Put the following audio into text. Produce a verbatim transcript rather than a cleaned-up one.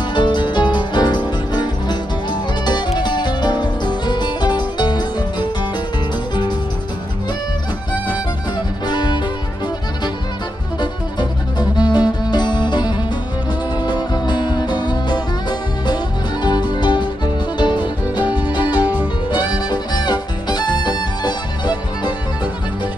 (no speech)